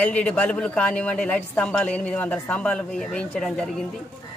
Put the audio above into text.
LED బల్బులు కానివ్వండి, light స్తంభాలు 800 స్తంభాలు వేయించడం జరిగింది.